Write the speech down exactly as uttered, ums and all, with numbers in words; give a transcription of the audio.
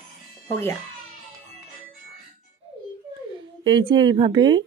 हो गया। এই যে এইভাবে।